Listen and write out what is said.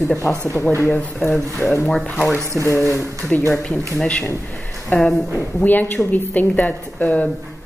The possibility of more powers to the European Commission. We actually think that.